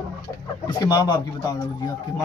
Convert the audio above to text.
इसके माँ बाप की बता रहा हूँ जी आपके।